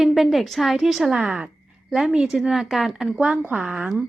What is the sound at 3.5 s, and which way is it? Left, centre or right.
Speech, right.